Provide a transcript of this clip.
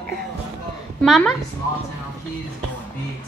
Mama? Small town kids going big.